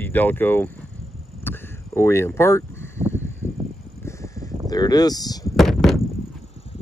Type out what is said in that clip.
Delco OEM part. There it is.